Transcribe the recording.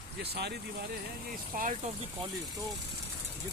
ये सारी दीवारें हैं, ये इस part of the college. तो।